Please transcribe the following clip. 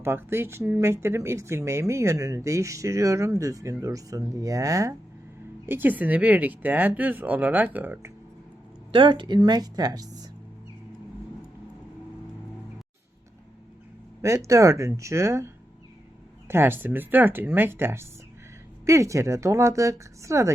Baktığı için ilmeklerim ilk ilmeğimin yönünü değiştiriyorum düzgün dursun diye. İkisini birlikte düz olarak ördüm. 4 ilmek ters. Ve dördüncü tersimiz 4 ilmek ters. Bir kere doladık. Sırada.